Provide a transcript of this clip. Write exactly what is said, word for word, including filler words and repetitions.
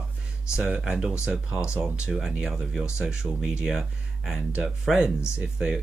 So, and also pass on to any other of your social media and uh, friends if they.